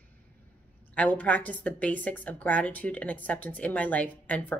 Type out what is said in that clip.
I will practice the basics of gratitude and acceptance in my life and for